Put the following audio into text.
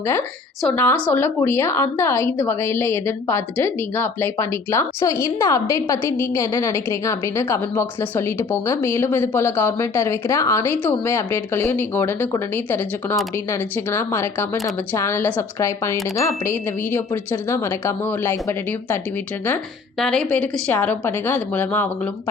So நான் சொல்லக்கூடிய அந்த 5 வகையில் எதுன்னு பார்த்துட்டு நீங்கள் அப்ளை பண்ணிக்கலாம். ஸோ இந்த அப்டேட் பற்றி நீங்கள் என்ன நினைக்கிறீங்க அப்படின்னு கமெண்ட் பாக்ஸில் சொல்லிட்டு போங்க. மேலும் இது போல் கவர்மெண்ட் அறிவிக்கிற அனைத்து உண்மை அப்டேட்களையும் நீங்கள் உடனுக்குடனே தெரிஞ்சுக்கணும் அப்படின்னு நினச்சிங்கன்னா மறக்காமல் நம்ம சேனலை சப்ஸ்கிரைப் பண்ணிவிடுங்க. அப்படியே இந்த வீடியோ பிடிச்சிருந்தா மறக்காமல் ஒரு லைக் பட்டனையும் தட்டி விட்டுருங்க. நிறைய பேருக்கு ஷேரும் பண்ணுங்கள். அது மூலமாக அவங்களும்.